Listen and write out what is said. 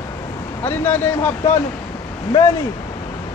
And in thy name have done many.